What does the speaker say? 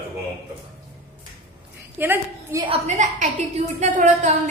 चुका हूँ अब तक। ये ना, ये अपने ना एटीट्यूड ना थोड़ा कम।